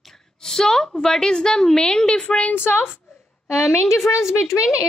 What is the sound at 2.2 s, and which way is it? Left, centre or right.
Speech, left.